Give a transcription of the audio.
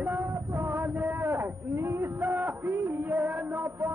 Ma bane, një safije në.